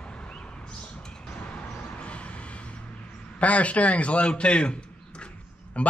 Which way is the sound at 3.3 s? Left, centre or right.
Left.